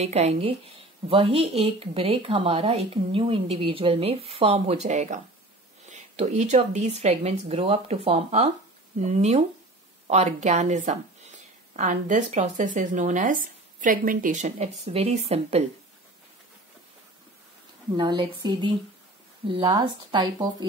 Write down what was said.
Break आएंगे, वही एक ब्रेक हमारा एक new individual में form हो जाएगा। तो each of these fragments grow up to form a new organism and this process is known as fragmentation. It's very simple. Now let's see the last type of